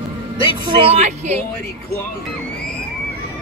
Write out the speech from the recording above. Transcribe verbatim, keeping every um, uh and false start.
That sounded mighty close.